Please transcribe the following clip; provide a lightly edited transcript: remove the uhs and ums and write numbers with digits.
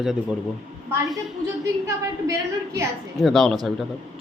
জাদু করবো। বাড়িতে পুজোর দিনকে আবার একটু বেরোনোর কি আছে? ঠিক আছে, দাও না চাবিটা দাও।